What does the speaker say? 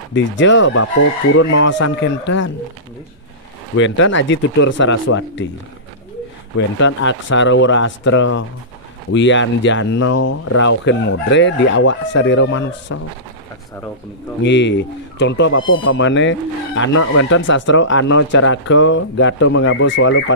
Dija bapa purun maosang kénten? Wénten aji tutur Saraswati. Wénten aksara wrastra, wianjana, rauhin mudre di awak sarira manusa. Aksara punika. Nggih. Contoh bapa umpamane anak wénten sastra ana caraka gata mangaba swala.